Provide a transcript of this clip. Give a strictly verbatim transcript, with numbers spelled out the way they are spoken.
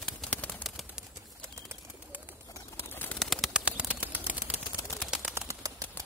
(no speech)